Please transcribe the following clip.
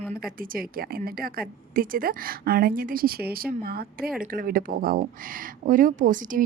ഒന്ന് കത്തിച്ച് വയ്ക്കുക. എന്നിട്ട് ആ കത്തിച്ചത് അണഞ്ഞതിന് ശേഷം മാത്രമേ അടുക്കള വിട്ട് പോകാവൂ. ഒരു പോസിറ്റീവ്.